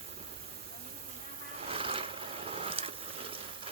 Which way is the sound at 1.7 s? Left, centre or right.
Centre.